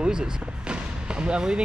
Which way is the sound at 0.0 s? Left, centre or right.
Right.